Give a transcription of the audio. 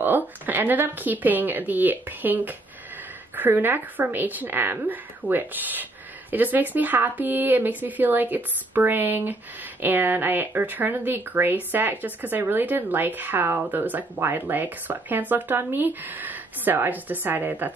I ended up keeping the pink crew neck from H&M, which it just makes me happy. It makes me feel like it's spring. And I returned the gray set just because I really didn't like how those like wide leg sweatpants looked on me. So I just decided that's